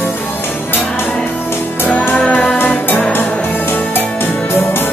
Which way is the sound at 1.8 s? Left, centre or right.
Left.